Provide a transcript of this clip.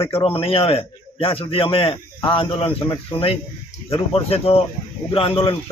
કરવામાં નહીં આવે ત્યાં સુધી અમે આ આંદોલન સમેટશું નહીં. જરૂર પડશે તો ઉગ્ર આંદોલન.